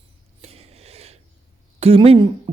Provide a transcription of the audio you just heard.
คือไม่